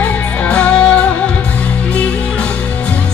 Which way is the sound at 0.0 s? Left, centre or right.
Centre.